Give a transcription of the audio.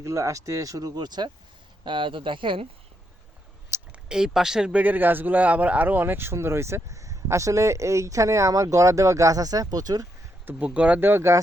এগুলো আসতে শুরু করছে। তো দেখেন এই পাশের বেডের গাছগুলো আবার আরও অনেক সুন্দর হয়েছে। আসলে এইখানে আমার গড়া দেওয়া গাছ আছে প্রচুর। তো গড়া দেওয়া গাছ।